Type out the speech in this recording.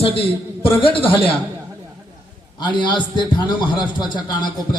साठी प्रगट झाल्या आणि आज ते ठाणं महाराष्ट्राच्या कानाकोपऱ्यात.